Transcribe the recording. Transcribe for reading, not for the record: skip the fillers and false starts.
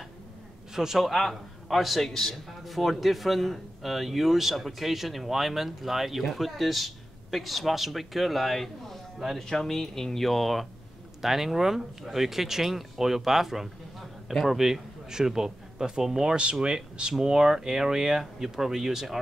So R6 for different use application environment, like you put this big smart speaker like the Xiaomi in your dining room or your kitchen or your bathroom, it probably suitable. But for more small area, you're probably using.